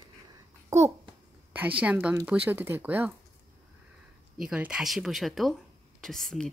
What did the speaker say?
꼭 다시 한번 보셔도 되고요. 이걸 다시 보셔도 좋습니다.